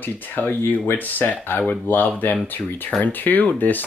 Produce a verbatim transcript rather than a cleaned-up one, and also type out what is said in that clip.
To tell you which set I would love them to return to. This